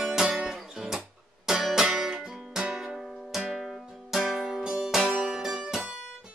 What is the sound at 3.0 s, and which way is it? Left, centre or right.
Music, centre.